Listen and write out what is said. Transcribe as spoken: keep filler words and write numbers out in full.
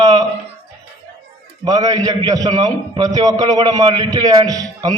బాగా ఇంజెక్ట్ చేస్తున్నాం. ప్రతి ఒక్కరు కూడా మా లిటిల్ హ్యాండ్స్.